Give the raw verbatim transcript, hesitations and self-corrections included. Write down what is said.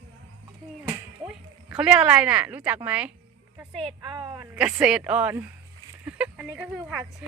นี่ค่ะอุ้ย เขาเรียกอะไรน่ะ รู้จักไหม เกษตรอ่อน เกษตรอ่อน อันนี้ก็คือผักชี